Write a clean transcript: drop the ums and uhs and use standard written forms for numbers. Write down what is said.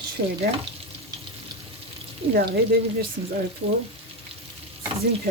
Şöyle ilave edebilirsiniz. Artık o sizin.